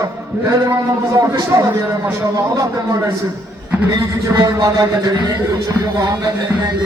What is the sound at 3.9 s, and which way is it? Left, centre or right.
A man's voice, right.